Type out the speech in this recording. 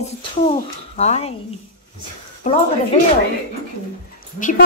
It's too high. Block the view. People.